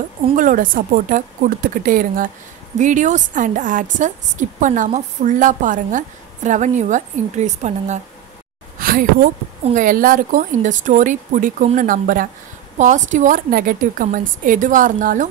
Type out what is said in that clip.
உங்களோட சப்போர்ட்டை கொடுத்துக்கிட்டே இருங்க. வீடியோஸ் அண்ட் ஆட்ஸை ஸ்கிப் பண்ணாமல் ஃபுல்லாக பாருங்கள். ரெவன்யூவை இன்க்ரீஸ் பண்ணுங்கள். I hope உங்கள் எல்லாருக்கும் இந்த ஸ்டோரி பிடிக்கும்னு நம்புகிறேன். Positive R negative comments எதுவாக இருந்தாலும்.